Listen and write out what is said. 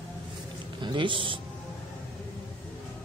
This.